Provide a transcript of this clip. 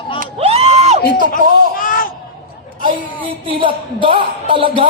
Ito po ay itinakda talaga.